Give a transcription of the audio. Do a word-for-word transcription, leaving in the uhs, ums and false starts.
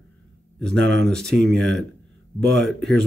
is not on this team yet, but here's